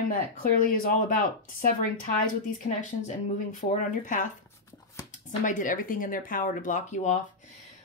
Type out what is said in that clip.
That clearly is all about severing ties with these connections and moving forward on your path. Somebody did everything in their power to block you off.